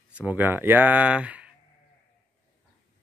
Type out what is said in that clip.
Semoga ya.